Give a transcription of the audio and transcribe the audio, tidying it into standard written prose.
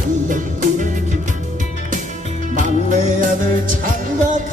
언덕구르기 막내 아들 장가.